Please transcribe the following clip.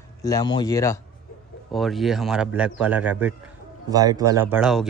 लेमो ये रहा, और ये हमारा ब्लैक वाला रैबिट, वाइट वाला बड़ा हो गया।